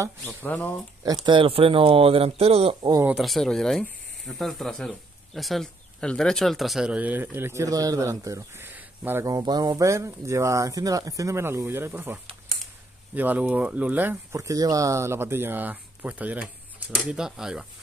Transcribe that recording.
Los frenos. Este es el freno delantero o trasero, Yeray. Este es el trasero. Es el derecho es el trasero y el izquierdo es el delantero. Vale, como podemos ver, lleva... Enciéndeme la luz, Yeray, por favor. Lleva luz LED porque lleva la patilla puesta, Yeray. Se la quita, ahí va.